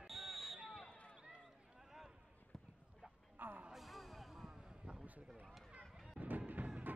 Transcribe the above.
Ah, muy cerca de la.